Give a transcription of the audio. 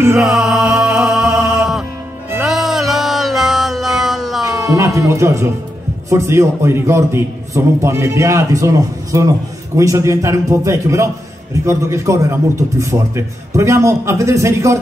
La la la la la la. Un attimo, Giorgio, forse io ho i ricordi, sono un po' annebbiati, comincio a diventare un po' vecchio, però ricordo che il coro era molto più forte. Proviamo a vedere se ricordi.